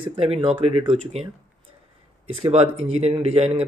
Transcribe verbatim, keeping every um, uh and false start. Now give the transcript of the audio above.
सकते हैं अभी नौ क्रेडिट हो चुके हैं। इसके बाद इंजीनियरिंग डिजाइनिंग।